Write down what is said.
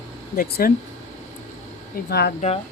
দেখছেন এই পাহাড়টা।